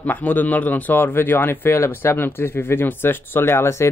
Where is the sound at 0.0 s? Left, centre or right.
Left.